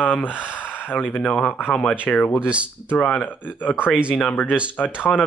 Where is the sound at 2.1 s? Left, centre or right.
Centre.